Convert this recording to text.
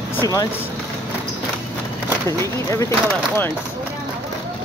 Too much. Because you eat everything all at once.